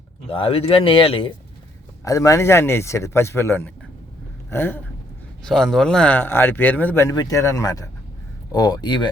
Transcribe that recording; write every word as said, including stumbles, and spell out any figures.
దావీదు గారిని వేయాలి, అది మనిషి అన్ని వేసాడు పసిపిల్లోడిని. ఆ? సో అందువలన ఆడి పేరు మీద బండి పెట్టారనమాట. ఓ ఈ.